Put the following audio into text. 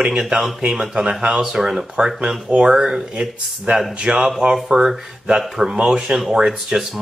Putting a down payment on a house or an apartment, or it's that job offer, that promotion, or it's just